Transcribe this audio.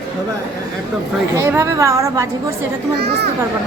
বাবা, একটা ফ্রাই। এইভাবে ওরা বাজি করছে, এটা তোমার বুঝতে পারবে না।